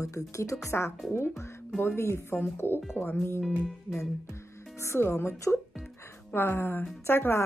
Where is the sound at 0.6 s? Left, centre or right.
Left.